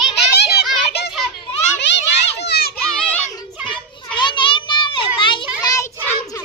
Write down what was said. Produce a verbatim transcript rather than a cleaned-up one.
બેન એમ ના આવે. બાઈ.